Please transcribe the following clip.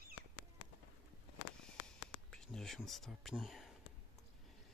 50 stopni.